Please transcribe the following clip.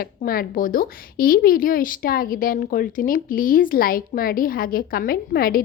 Check ಮಾಡ್ಬೋದು. ಈ video ಇಷ್ಟ ಆಗಿದೆ ಅಂದ್ಕೊಳ್ತೀನಿ. ಪ್ಲೀಸ್ ಲೈಕ್ ಮಾಡಿ, ಹಾಗೆ ಕಮೆಂಟ್ ಮಾಡಿ.